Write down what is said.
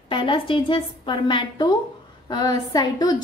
पहला स्टेज है स्पर्मेटोसाइटोजेनेसिस।